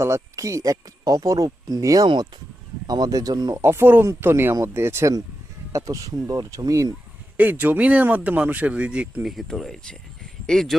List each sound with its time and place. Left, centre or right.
0.0 s speech: right
2.8 s speech: right
3.5 s speech: right
5.7 s speech: right
7.3 s speech: right
9.2 s speech: centre